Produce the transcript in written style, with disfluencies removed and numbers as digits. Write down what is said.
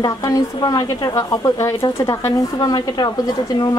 Dhaka new super মার্কেটের এটা হচ্ছে ঢাকা নিউ সুপার মার্কেটের অপোজিটে যে নূর।